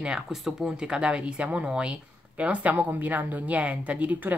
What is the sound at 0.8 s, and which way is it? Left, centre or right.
Speech, centre.